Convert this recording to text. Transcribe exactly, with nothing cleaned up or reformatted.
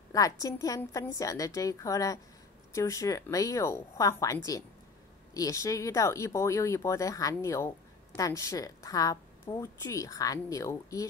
那今天分享的这一棵呢，就是没有换环境，也是遇到一波又一波的寒流，但是它不惧寒流，依。